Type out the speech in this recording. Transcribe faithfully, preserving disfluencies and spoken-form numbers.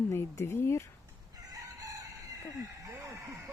Двір.